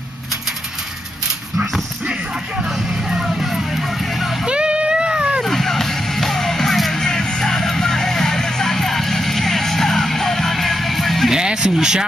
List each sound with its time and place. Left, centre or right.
2.9 s music: centre
4.5 s a sound: right
5.4 s music: centre
11.3 s speech: centre